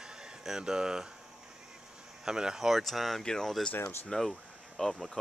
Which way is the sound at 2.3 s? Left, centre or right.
Centre.